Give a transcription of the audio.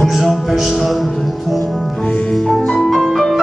Vous empêchera de tomber.